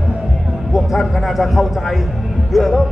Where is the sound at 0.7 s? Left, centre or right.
Centre.